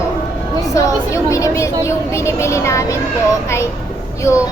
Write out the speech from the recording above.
So, yung binibili namin po ay yung